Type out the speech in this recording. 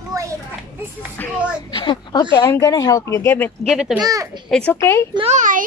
Wait, this is good. Okay, I'm gonna help you. Give it to me. No. It's okay? No, I